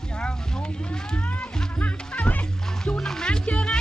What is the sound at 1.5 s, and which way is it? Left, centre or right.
Music, centre.